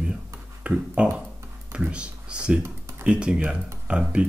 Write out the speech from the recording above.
Que A plus C est égal à B.